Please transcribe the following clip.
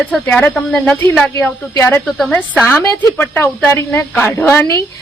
છે ત્યારે તમને નથી લાગી આવતું, ત્યારે તો તમે સામેથી પટ્ટા ઉતારીને કાઢવાની.